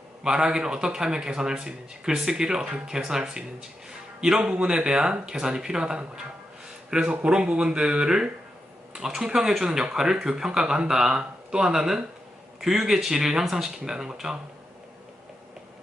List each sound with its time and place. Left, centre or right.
0.2 s a man's voice: centre